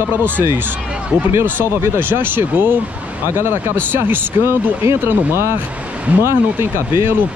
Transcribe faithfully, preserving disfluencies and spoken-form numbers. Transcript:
Para vocês, o primeiro salva-vida já chegou, a galera acaba se arriscando, entra no mar, mar não tem cabelo.